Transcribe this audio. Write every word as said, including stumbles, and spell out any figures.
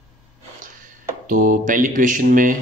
तो पहली इक्वेशन में।